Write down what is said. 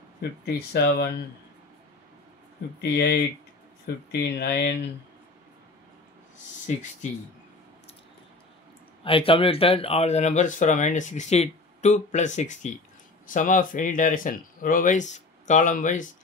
57, 58, 59, 60. I completed all the numbers from minus 60 to plus 60. Sum of any direction, row wise, column wise.